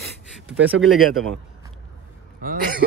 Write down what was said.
तो पैसों के लिए गया था वहाँ? हाँ।